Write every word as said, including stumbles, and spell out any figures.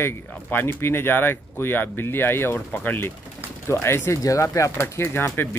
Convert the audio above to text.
पानी पीने जा रहा है, कोई बिल्ली आई और पकड़ ली। तो ऐसे जगह पे आप रखिए जहाँ पे।